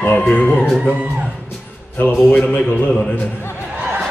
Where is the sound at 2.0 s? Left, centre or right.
Left.